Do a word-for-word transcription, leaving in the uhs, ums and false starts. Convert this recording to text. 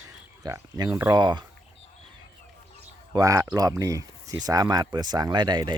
ก็ยังรอ ว่ารอบนี้สิสามารถเปิดสร้างรายได้ได้